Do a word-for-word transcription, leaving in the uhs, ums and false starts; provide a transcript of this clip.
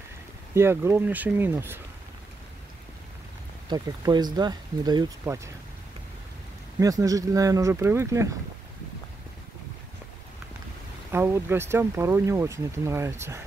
И огромнейший минус, так как поезда не дают спать. Местные жители, наверное, уже привыкли. А вот гостям порой не очень это нравится.